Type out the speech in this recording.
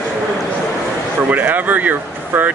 For whatever your preferred